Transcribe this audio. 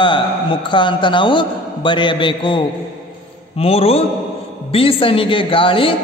ಮುಖ ಅಂತ ನಾವು ಬರೆಯಬೇಕು. 3, ಬೀಸಣಿಗೆ ಗಾಳಿ.